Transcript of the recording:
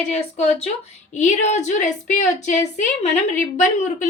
చేసుకోవచ్చు. ఈరోజు రెసిపీ వచ్చేసి మనం రిబ్బన్ మురుకులు.